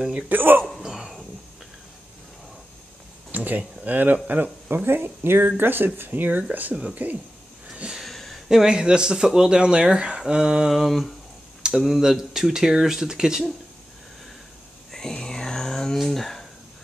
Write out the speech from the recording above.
You're good. Whoa! Okay, I don't, okay, you're aggressive. You're aggressive, okay. Anyway, that's the footwell down there. And then the two tiers to the kitchen. And